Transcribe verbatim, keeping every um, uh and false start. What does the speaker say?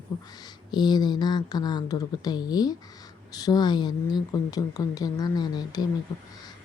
ఏదైనా అక్కడ దొరుకుతాయి. సో అవన్నీ కొంచెం కొంచెంగా నేనైతే మీకు.